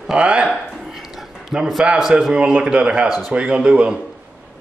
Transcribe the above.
All right. Number 5 says we want to look at other houses. What are you going to do with them?